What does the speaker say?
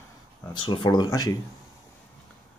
I'm just going to follow the... Actually,